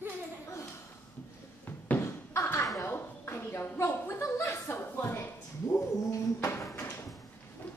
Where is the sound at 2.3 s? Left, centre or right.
Left.